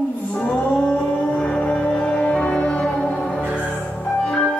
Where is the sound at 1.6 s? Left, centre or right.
Left.